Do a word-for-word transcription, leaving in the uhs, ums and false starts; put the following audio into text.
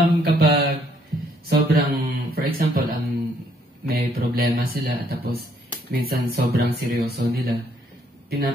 Um, kapag sobrang, for example, um, may problema sila, tapos minsan sobrang seryoso nila, pina